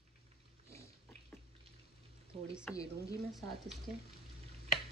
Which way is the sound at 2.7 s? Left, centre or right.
Centre.